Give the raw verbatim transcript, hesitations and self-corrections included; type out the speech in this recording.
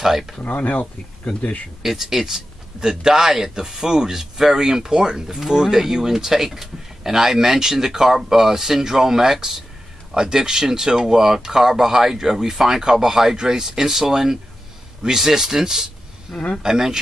Type. It's an unhealthy condition. It's it's the diet, the food is very important. The food that you intake. And I mentioned the carb uh, Syndrome X, addiction to uh, carbohydrate, refined carbohydrates, insulin resistance. Mm-hmm. I mentioned.